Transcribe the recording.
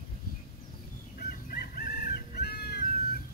(no speech)